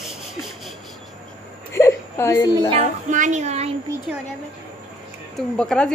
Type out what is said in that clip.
हाय अल्लाह। बिस्मिल्लाहिर्रहमानिर्रहीम, पीछे हो जाए। तुम बकरा।